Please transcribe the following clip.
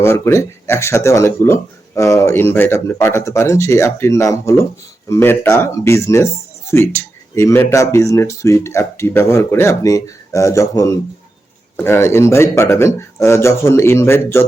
ব্যবহার করে একসাথে অনেকগুলো ইনভাইট আপনি পাঠাতে পারেন। সেই অ্যাপটির নাম হলো মেটা বিজনেস সুইট। এই মেটা বিজনেস সুইট অ্যাপটি ব্যবহার করে আপনি যখন ইনভাইট পাঠাবেন, যখন ইনভাইট